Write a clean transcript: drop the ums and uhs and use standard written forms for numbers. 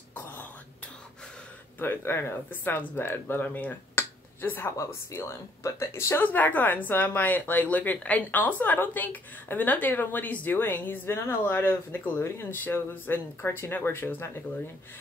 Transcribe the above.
God. But I know this sounds bad, but I mean, just how I was feeling. But the show's back on, so I might like look at. And also, I don't think I've been updated on what he's doing. He's been on a lot of Nickelodeon shows and Cartoon Network shows, not Nickelodeon.